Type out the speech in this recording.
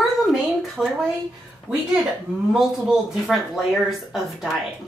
For the main colorway, we did multiple different layers of dyeing.